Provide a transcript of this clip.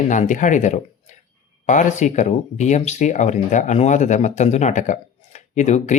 ನಾಂದಿ ಹಾಡಿದರು. ಪಾರಸೀಕರು ಬಿ.ಎಂ. ಶ್ರೀ ಅವರಿಂದ ಅನುವಾದದ ಮತ್ತೊಂದು ನಾಟಕ. ಇದು.